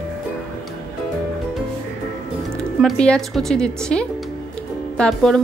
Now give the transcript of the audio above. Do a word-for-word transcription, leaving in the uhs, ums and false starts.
আমরা পেঁয়াজ কুচি দিচ্ছি, তারপর।